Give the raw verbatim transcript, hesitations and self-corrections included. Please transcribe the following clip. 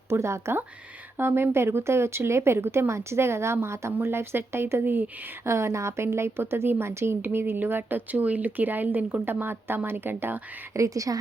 అప్పుడు దాకా మేము పెరుగుతాయి వచ్చులే, పెరిగితే మంచిదే కదా, మా తమ్ముడు లైఫ్ సెట్ అవుతుంది, నా పెళ్ళి అయిపోతుంది, మంచి ఇంటి మీద ఇల్లు కట్టొచ్చు, ఇల్లు కిరాయిలు తినుకుంటా మా అత్త మణికంఠ రితిష.